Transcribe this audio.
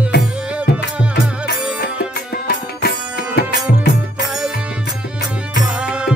তারে আমি কোথায়।